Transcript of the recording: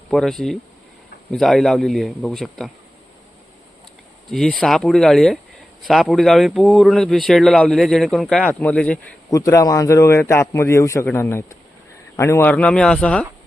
पर अशी मी जाळी लावलेली आहे, बघू शकता. ही 6 फुटी जाळी आहे. 6 फुटी जाळी पूर्ण शेडला लावलेली आहे, जेणेकरून काय आतमधले जे कुत्रा, मांजर वगैरे ते आतमध्ये येऊ शकणार नाहीत. आणि वरनं मी असा हा.